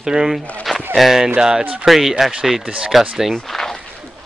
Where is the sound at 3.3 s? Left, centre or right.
Centre.